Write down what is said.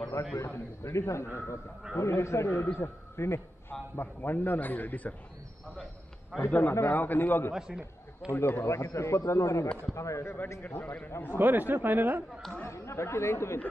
Ready sir. Ready sir. Srini ಬಾ, one down ಆಡಿ. Ready sir. Okay, ನೀವು ಹೋಗಿ ಒಂದು 10-20 ರನ್ ಹೊಡೀರಿ. ಸ್ಕೋರ್ ಎಷ್ಟು final? 39 to win.